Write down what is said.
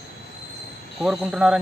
కోరుకుంటున్నారని.